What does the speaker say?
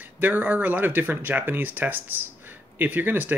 There are a lot of different Japanese tests. If you're going to stay